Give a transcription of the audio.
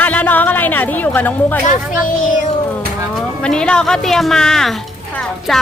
แล้วน้องอะไรเนี่ยที่อยู่กับน้องมุกอะลูก ฟิล อ๋อวันนี้เราก็เตรียมมา ค่ะ